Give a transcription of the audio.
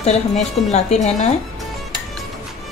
तरह हमें इसको मिलाते रहना है।